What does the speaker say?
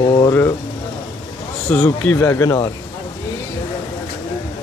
और Suzuki wagon are.